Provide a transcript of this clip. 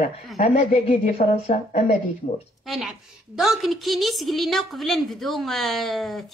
Ama dagi di Fransa, ama di tmurt. Anɛam. Donc, nekkini seg llina uqbel ad nebdu.